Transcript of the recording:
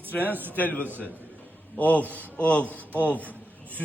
Titreyen süt helvası. Of of of.